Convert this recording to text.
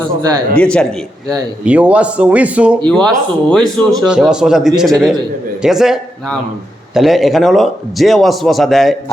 দিয়েছে আর কি। ইউওয়াসউইসু, ইওয়াসউইসু, সে ওয়াসওয়াসা দিচ্ছে, দেবে, ঠিক আছে? নাম। তাহলে এখানে হলো যে ওয়াসওয়াসা দেয়।